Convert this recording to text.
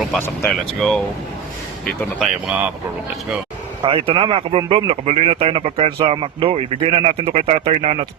Pasok tayo, let's go. Dito na tayo, mga kabrum, let's go. Ito na, mga kabrum-brum, nakabili na tayo ng pagkain sa McDo. Ibigay na natin to kay tatay na.